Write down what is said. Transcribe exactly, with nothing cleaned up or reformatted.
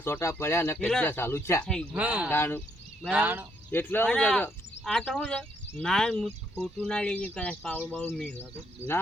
સોટા પડ્યા ને કજિયા ચાલુ છે. થઈ ગયા. તાણ. બરાબર. અને એટલે હું છે કે આ તો શું છે, ના હું ખોટું ના લઈએ, કદાચ પાવડો બાવડો મેળ હતો. ના.